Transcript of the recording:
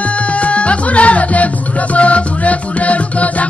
Okurhe rode kurhobo, kurhe kurhe ru ko da.